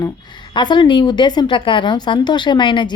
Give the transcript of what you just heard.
అసలు నీ ఉద్దేశం ప్రకారం సంతోషమైన